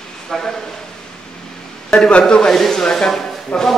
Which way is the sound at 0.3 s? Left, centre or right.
Centre.